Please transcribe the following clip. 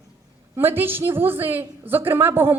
Медичні вузи, зокрема.